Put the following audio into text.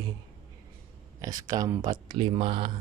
SK45.